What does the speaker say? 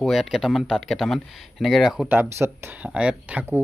ইয়াত কেইটামান, তাত কেইটামান, সেনেকৈ ৰাখোঁ। তাৰপিছত ইয়াত থাকোঁ।